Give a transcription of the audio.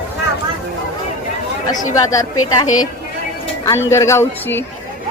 अशी बाजारपेठ आहे अनगरगावची.